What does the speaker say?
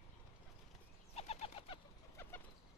(no speech)